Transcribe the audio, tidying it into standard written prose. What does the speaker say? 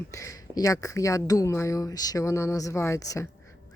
Як я думаю, що вона називається.